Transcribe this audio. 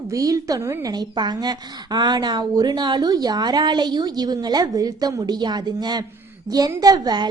வீழ்த்தணும்னு நினைப்பாங்க. ஆனா ஒரு நாளும் யாராலையும் இவங்களை வீழ்த்த முடியாதுங்க. எந்த